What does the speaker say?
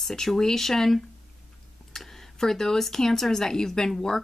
Situation. For those Cancers that you've been working